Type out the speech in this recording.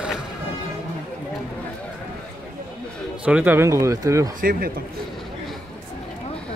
Ahorita vengo, te veo. Sí, mijito.